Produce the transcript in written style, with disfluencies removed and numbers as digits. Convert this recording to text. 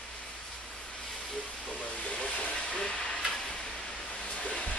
Io comando molto.